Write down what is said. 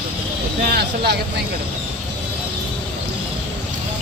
नाही, असं लागत नाही कडे.